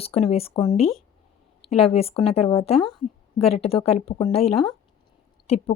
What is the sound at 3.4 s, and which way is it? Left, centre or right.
Speech, left.